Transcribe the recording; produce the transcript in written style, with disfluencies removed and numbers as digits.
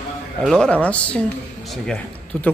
Allora Massi? Sì che? Tutto.